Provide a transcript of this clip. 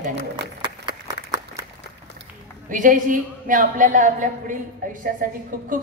ठिकाणी बोलते. विजयजी, मी आपल्याला आपल्या पुढील आयुष्यासाठी खूप खूप.